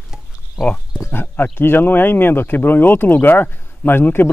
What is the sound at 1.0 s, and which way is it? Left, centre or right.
Speech, left.